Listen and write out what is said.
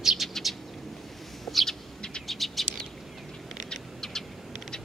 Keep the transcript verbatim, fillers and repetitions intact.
(no speech)